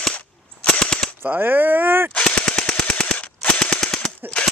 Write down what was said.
Fire!